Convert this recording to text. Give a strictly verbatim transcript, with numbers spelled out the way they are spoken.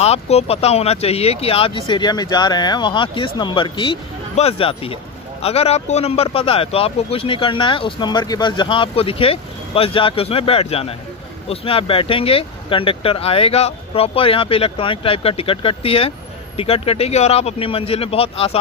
आपको पता होना चाहिए कि आप जिस एरिया में जा रहे हैं वहाँ किस नंबर की बस जाती है। अगर आपको नंबर पता है तो आपको कुछ नहीं करना है, उस नंबर की बस जहाँ आपको दिखे बस जाके उसमें बैठ जाना है। उसमें आप बैठेंगे, कंडक्टर आएगा, प्रॉपर यहाँ पे इलेक्ट्रॉनिक टाइप का टिकट कटती है, टिकट कटेगी और आप अपनी मंजिल में बहुत आसान।